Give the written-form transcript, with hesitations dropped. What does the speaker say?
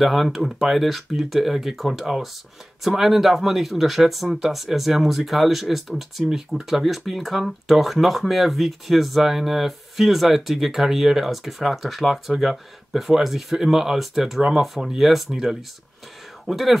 Der Hand und beide spielte er gekonnt aus. Zum einen darf man nicht unterschätzen, dass er sehr musikalisch ist und ziemlich gut Klavier spielen kann. Doch noch mehr wiegt hier seine vielseitige Karriere als gefragter Schlagzeuger, bevor er sich für immer als der Drummer von Yes niederließ. Und in den